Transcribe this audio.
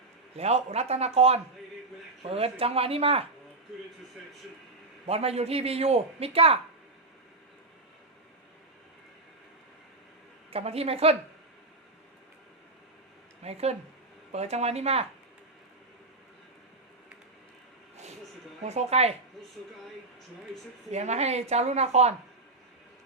แล้วรัตนากร เปิดจังหวะนี้มา บอลมาอยู่ที่บียูมิก้า กลับมาที่ไมเคิล ไมเคิล เปิดจังหวะนี้มา โฮโซไก เปลี่ยนมาให้จารุนาคร